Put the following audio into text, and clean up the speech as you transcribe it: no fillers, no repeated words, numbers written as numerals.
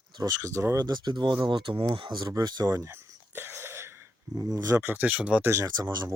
Трошки здоров'я десь підводило, тому зробив сьогодні. Вже практично 2 тижні, як це можна було.